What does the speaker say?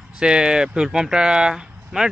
ସେ ଫ୍ୟୁଲ୍ ପମ୍ପଟା ମାନେ।